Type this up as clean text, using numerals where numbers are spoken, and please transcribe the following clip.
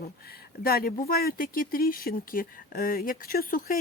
Далі бувають такі тріщинки, якщо сухе.